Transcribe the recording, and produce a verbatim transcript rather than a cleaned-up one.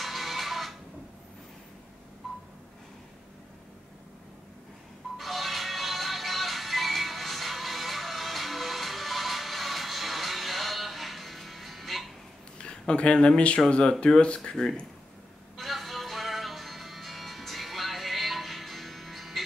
Okay, let me show the dual screen.